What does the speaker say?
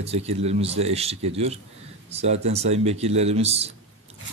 Milletvekillerimiz de eşlik ediyor. Zaten sayın vekillerimiz.